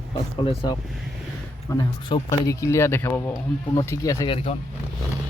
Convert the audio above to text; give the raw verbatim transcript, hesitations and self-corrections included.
পাছফালে চাওক, মানে চবফালেদি ক্লিয়াৰ দেখা পাব, সম্পূৰ্ণ ঠিকেই আছে গাড়ীখন।